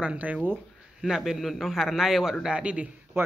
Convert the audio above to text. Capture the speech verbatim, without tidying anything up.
Ɓuranta en wo naɓen ɗum ɗon, hara na e waɗuɗa ɗiɗi.